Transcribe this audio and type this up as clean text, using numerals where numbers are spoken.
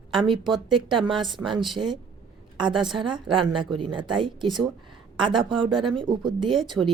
আমি প্রত্যেকটা মাছ মাংসে আদা ছাড়া রান্না করি না, তাই কিছু আদা পাউডার আমি উপর দিয়ে ছড়িয়ে।